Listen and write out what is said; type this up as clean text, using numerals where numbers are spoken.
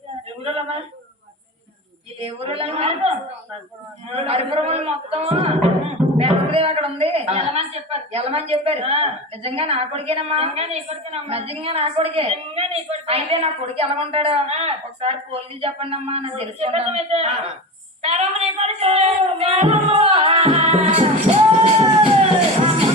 ఏ ఊరోళ్ళమ్మా? వీళ్ళు ఏ ఊరోళ్ళమ్మా? హరిపురం వాళ్ళు మొత్తం బేరమ్మదేవి అక్కడ ఉంది. వెళ్ళమని చెప్పారు. వెళ్ళమని చెప్పారు. నిజంగా నా కొడుకేనమ్మా? నిజంగా నీ కొడుకేనమ్మా. నిజంగా నా కొడుకే. నిజంగా నీ కొడుకే. అయితే నా కొడుకు ఎలా ఉంటాడో ఒకసారి పోలీసులు చెప్పండి అమ్మా, నాకు తెలుసుకుంటాను. చెప్పేద్దాం అయితే. పేరమ్మ నీ కొడుకే. పేరమ్మ.